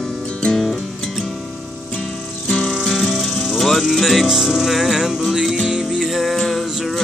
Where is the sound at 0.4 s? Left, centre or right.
Centre.